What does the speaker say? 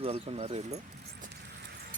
వెళ్తున్నారు వీళ్ళు.